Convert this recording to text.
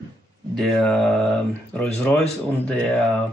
Der Rolls-Royce und der.